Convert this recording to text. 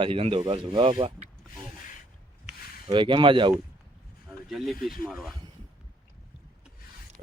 ધંધો કરશું બાપા. હવે કેમાં જવું? હવે જેલી ફિશ મારવા.